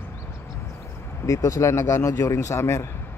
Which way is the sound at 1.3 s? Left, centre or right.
Left.